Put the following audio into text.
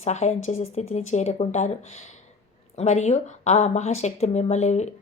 సహాయం చేసే స్థితిని చేరుకుంటారు. మరియు ఆ మహాశక్తి మిమ్మల్ని.